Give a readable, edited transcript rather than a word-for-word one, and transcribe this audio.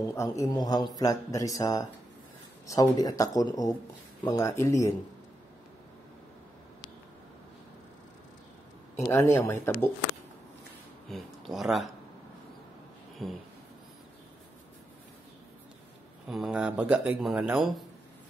Ang imuhang flat dari sa Saudi atakon og mga alien. Ing-ani ang mahitabo. Tuara. Ang mga baga kay mga naw.